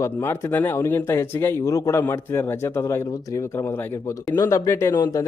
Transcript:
ಅದು ಮಾಡ್ತಿದ್ದಾನೆ. ಅವನಿಗಿಂತ ಹೆಚ್ಚಿಗೆ ಇವರು ಕೂಡ ಮಾಡ್ತಿದ್ದಾರೆ, ರಜತ್ ಆದ್ರೂ ಆಗಿರ್ಬೋದು, ತ್ರಿವಿಕ್ರಮ್ ಆದ್ರೂ ಆಗಿರ್ಬೋದು. ಇನ್ನೊಂದು ಅಪ್ಡೇಟ್ ಏನು ಅಂತಂದ್ರೆ.